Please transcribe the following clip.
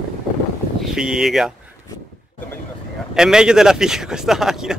Figa. È meglio della figa questa macchina.